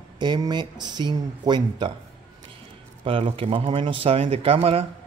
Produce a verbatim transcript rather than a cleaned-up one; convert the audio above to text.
M cincuenta. Para los que más o menos saben de cámara.